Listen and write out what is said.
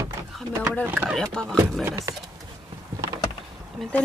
Déjame ahora el cable para bajarme ahora sí.